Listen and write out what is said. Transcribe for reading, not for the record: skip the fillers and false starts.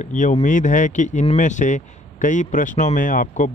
ये उम्मीद है कि इनमें से कई प्रश्नों में आपको।